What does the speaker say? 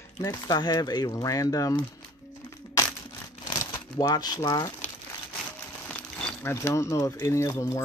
Next, I have a random watch lot. I don't know if any of them work.